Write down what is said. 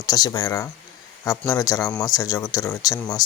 চাষি ভাইয়েরা, আপনারা যারা মাছের জগতে রয়েছেন, মাছ।